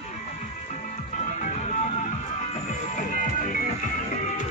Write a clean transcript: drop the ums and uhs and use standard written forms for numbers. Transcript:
(no speech)